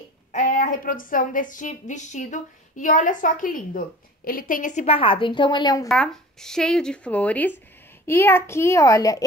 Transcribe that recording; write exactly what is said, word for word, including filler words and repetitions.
É a reprodução deste vestido. E olha só que lindo. Ele tem esse barrado, então ele é um cheio de flores. E aqui, olha,